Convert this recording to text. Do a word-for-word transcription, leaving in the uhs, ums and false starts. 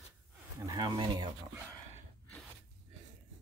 And how many of them.